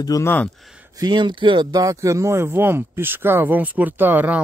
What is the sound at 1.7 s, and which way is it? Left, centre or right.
Speech, right.